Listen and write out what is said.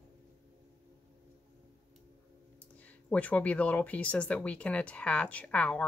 which will be the little pieces that we can attach our